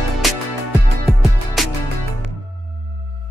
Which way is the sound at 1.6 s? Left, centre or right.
Centre.